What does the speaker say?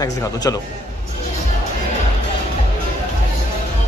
Snacks दिखाता हूँ, चलो।